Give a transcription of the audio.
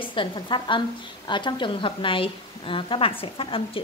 Phần phát âm. Trong trường hợp này các bạn sẽ phát âm chữ.